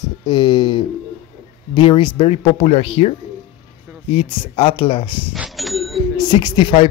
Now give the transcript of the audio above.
Beer is very popular here. It's Atlas, 65.